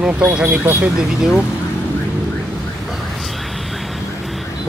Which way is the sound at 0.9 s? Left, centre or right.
Centre.